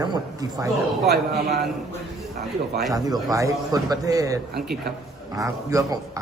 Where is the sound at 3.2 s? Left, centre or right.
Centre.